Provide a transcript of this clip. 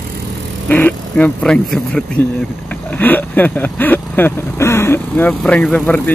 Ngeprank sepertinya. Ngeprank seperti.